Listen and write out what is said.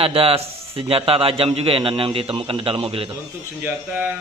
Ada senjata tajam juga ya dan yang ditemukan di dalam mobil itu? Untuk senjata.